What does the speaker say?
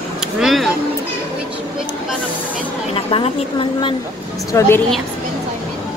Enak banget nih teman-teman stroberinya.